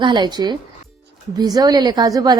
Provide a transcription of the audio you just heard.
घालायचे. भिजवलेले काजू बदाम.